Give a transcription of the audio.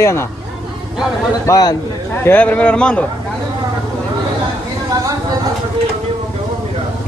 Diana. Vayan, que vaya primero Armando.